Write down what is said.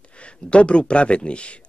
Dobru pravednih.